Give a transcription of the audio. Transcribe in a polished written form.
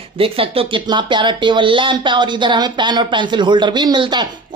देख सकते हो कितना प्यारा टेबल लैंप है और इधर हमें पेन और पेंसिल होल्डर भी मिलता है।